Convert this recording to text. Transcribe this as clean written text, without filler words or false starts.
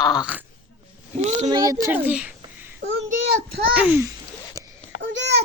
Ah. Üstüme getirdi. Önce yatar. Önce.